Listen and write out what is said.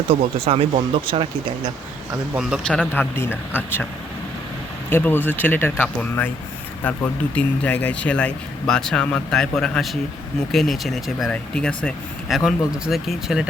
তো বলতেছে আমি বন্ধক ছাড়া কি দেয় না, আমি বন্ধক ছাড়া ধার দিই না। আচ্ছা, এরপর বলছে ছেলেটার কাপড় নাই, তারপর দু তিন জায়গায় সেলাই, বাছা আমার তাই পরে হাসি মুখে নেচে নেচে বেড়ায়, ঠিক আছে। এখন বলতেছে কি ছেলেটা।